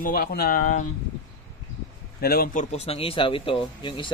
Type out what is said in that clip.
Gumawa ako ng dalawang purpose ng isaw. Ito, yung isa.